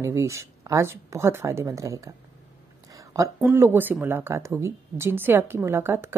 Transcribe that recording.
निवेश आज बहुत फायदेमंद रहेगा और उन लोगों से मुलाकात होगी जिनसे आपकी मुलाकात।